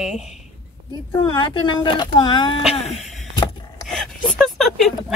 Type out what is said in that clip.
Dito nga, tinanggal ko nga.